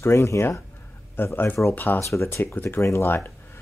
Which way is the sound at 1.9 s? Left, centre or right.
Left.